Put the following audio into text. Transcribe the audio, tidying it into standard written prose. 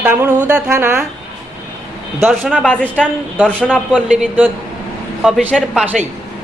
দামুড়হুদা থানা, Darshana bus stand, Darshana পল্লী বিদ্যুৎ অফিসের পাশেই।